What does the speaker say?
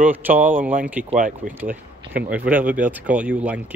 Grow tall and lanky quite quickly. I don't know if we'd ever be able to call you lanky.